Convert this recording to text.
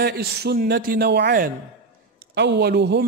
السنة نوعان: أولهما.